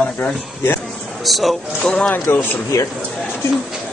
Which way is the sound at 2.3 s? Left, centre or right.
Left.